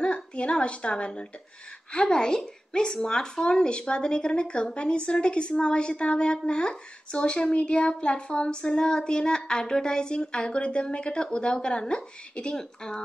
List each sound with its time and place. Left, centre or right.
0.0 s a woman's voice: left